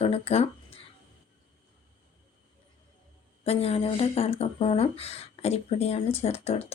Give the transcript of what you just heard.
കൊടുക്കുക. അപ്പം ഞാനിവിടെ 1/4 കപ്പോളം അരിപ്പൊടിയാണ് ചേർത്ത് കൊടുത്തത്.